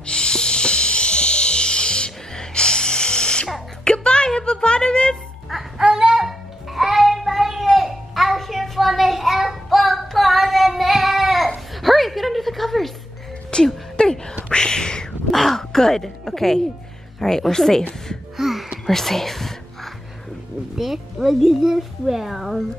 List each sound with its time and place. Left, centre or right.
0.0 s music: left
3.8 s a sound: left
5.5 s music: centre
5.9 s a sound: right
6.2 s a sound: centre
8.7 s child singing: centre
13.5 s a sound: left
15.3 s crow: centre
17.2 s speech: centre
18.3 s music: centre
18.9 s whispering: centre
20.7 s music: centre
21.4 s speech: centre